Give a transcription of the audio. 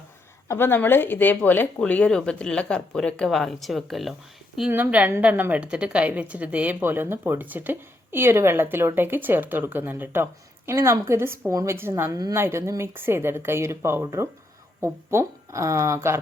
അപ്പോൾ നമ്മൾ ഇതേപോലെ ഗുളിക രൂപത്തിലുള്ള കർപ്പൂരമൊക്കെ വാങ്ങിച്ച് വെക്കുമല്ലോ. ഇതിൽ നിന്നും രണ്ടെണ്ണം എടുത്തിട്ട് കൈ വെച്ചിട്ട് ഇതേപോലെ ഒന്ന് പൊടിച്ചിട്ട് ഈ ഒരു വെള്ളത്തിലോട്ടേക്ക് ചേർത്ത് കൊടുക്കുന്നുണ്ട് കേട്ടോ. ഇനി നമുക്കിത് സ്പൂൺ വെച്ചിട്ട് നന്നായിട്ടൊന്ന് മിക്സ് ചെയ്തെടുക്കാം. ഈ ഒരു പൗഡറും ഉപ്പും.